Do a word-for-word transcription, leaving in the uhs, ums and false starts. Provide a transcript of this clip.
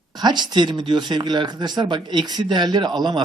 Kaç terimi diyor sevgili arkadaşlar. Bak, eksi değerleri alamaz.